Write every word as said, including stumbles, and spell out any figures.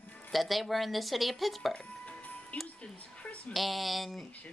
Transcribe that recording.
That they were in the city of Pittsburgh. And